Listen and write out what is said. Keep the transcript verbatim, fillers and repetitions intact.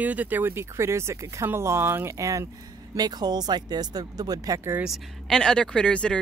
Knew that there would be critters that could come along and make holes like this, the, the woodpeckers and other critters that are